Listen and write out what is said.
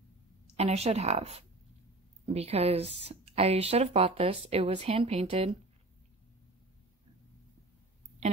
And I should have, because I should have bought this. It was hand painted. And